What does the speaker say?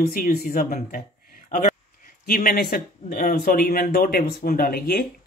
Juicy juicy सा बनता है। अगर जी मैंने 2 टेबलस्पून डाले ये।